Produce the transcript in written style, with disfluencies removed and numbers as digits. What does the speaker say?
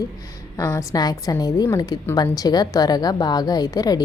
Snacks అనేది మనకి మంచిగా త్వరగా బాగా అయితే రెడీ.